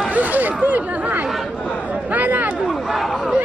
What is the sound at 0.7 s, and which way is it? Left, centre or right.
Speech, right.